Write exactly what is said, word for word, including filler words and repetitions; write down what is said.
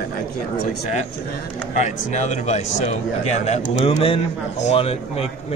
I can't really Take that. speak to that. All right, so now the device. So again, that lumen, I want to make, make.